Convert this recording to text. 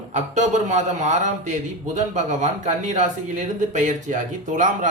October மாதம் 6ஆம் தேதி புதன் பகவான் கன்னி ராசியிலிருந்து பெயர்ச்சியாகி துலாம்